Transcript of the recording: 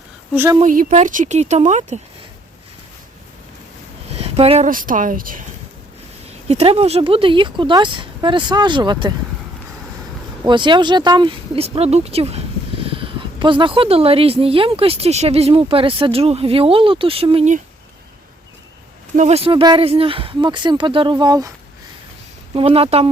Вже мої перчики і томати переростають. І треба вже буде їх кудись пересаджувати. Ось я вже там із продуктів познаходила різні ємкості. Ще візьму, пересаджу віолу, ту, що мені на 8 березня Максим подарував. Вона там.